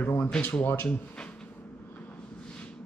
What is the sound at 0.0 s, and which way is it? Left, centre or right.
Speech, left.